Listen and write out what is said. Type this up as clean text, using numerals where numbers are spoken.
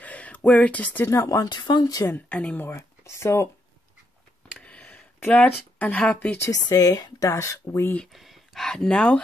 where it just did not want to function anymore. So glad and happy to say that we now